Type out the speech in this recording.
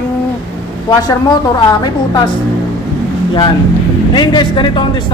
Washer motor, may butas. Yan. Ngayon guys, ganito ang